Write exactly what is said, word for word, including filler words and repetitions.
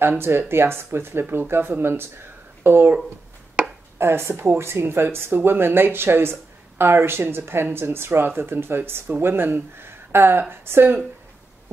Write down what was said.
Under the Asquith Liberal government, or uh, supporting Votes for Women. They chose Irish independence rather than Votes for Women. Uh, so.